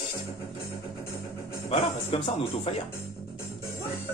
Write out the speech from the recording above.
Voilà, c'est comme ça, en auto-fire.